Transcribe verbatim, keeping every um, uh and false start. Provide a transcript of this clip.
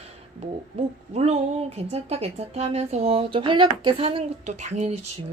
뭐, 뭐, 물론 괜찮다 괜찮다 하면서 좀 활력 있게 사는 것도 당연히 중요.